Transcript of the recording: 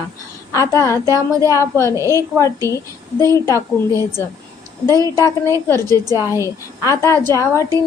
आता त्यामध्ये आपण एक वाटी दही टाकून घ्यायचं. दही टाकणे गरजेचे आहे. आता ज्या वाटीने